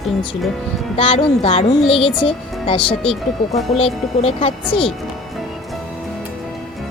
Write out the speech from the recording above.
ছিল, দারুণ দারুণ লেগেছে। তার সাথে একটু কোকাকোলা একটু করে খাচ্ছি।